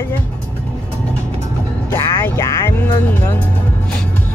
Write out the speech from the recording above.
Chứ. Chạy chạy ngưng ngưng.